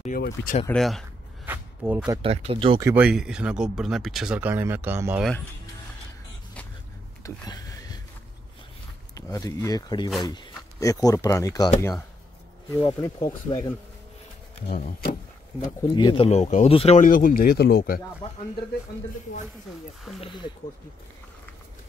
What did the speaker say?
ये भाई पीछे खड़ा पोल का ट्रैक्टर, जो कि भाई इसने गोबर ने पीछे सरकाने में काम आवे। तो अरे ये खड़ी भाई एक और पुरानी कार यहाँ, ये वो अपनी फोक्सवैगन। हाँ ये तो लोक है, वो दूसरे वाली तो खुल जाए, ये तो लोक है। अंदर ते क्वालिटी सही है, अंदर ते देखो उसकी।